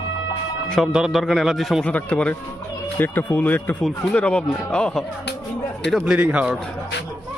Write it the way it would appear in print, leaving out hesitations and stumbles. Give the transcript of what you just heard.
সব ধরার দরকার, অ্যালার্জির সমস্যা থাকতে পারে। একটা ফুল, ওই একটা ফুল, ফুলের অভাব নেই। আহা, এটা ব্লিডিং হার্ট।